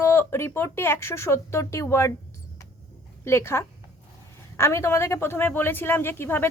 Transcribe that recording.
রিপোর্টটি 170টি word লেখা। আমি তোমাদেরকে প্রথমে বলেছিলাম যে কিভাবে।